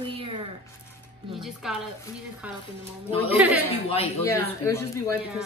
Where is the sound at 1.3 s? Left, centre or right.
Centre.